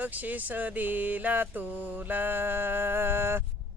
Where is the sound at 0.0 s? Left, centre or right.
Right.